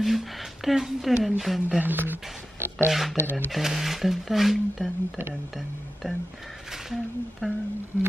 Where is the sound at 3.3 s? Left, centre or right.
Left.